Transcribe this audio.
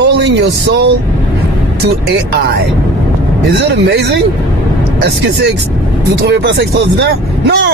Selling your soul to AI. Is it amazing? Vous trouvez pas ça extraordinaire? Non!